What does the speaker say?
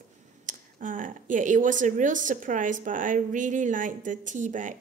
Yeah, it was a real surprise, but I really like the tea bag.